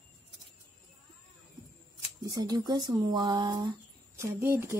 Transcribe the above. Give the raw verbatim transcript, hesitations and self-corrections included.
Bisa juga semua cabai.